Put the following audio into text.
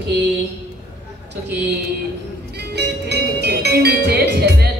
Tuki imitate.